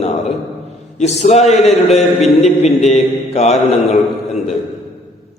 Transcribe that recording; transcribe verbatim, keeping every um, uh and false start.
ആറ്, ഇസ്രായേലരുടെ ഭിന്നിപ്പിന്റെ കാരണങ്ങൾ എന്ത്?